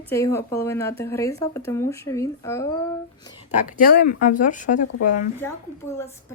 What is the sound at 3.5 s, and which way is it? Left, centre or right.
Speech, left.